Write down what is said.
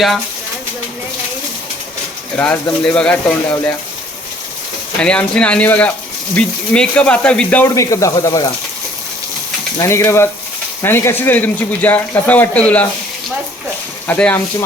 राज दमले बघा, तोंड लावल्या. आणि आमची नानी बघा, मेकअप आता विदाऊट मेकअप दाखवता बघा. नानीकडे बघ. नानी, कशी झाली तुमची पूजा? कसा वाटतं तुला? मस्त. आता हे आमची.